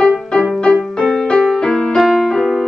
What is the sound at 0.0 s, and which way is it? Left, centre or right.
Music, centre.